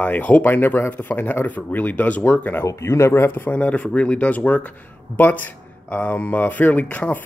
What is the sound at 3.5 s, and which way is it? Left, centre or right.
Speech, left.